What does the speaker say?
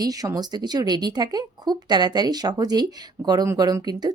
সমস্ত কিছু রেডি থাকে, খুব তাড়াতাড়ি সহজেই গরম গরম কিন্তু।